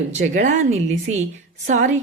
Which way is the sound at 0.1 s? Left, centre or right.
Right.